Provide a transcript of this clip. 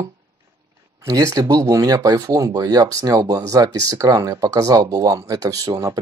Если был бы у меня iPhone бы, я бы снял бы запись с экрана и показал бы вам это все на.